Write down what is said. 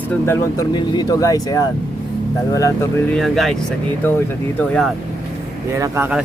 Itong dalawang tornilyo dito guys, ayan. Dalawa lang tornilyo yan guys, isa dito, isa dito, ayan. Yan ang kakalas.